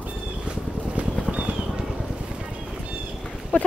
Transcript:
What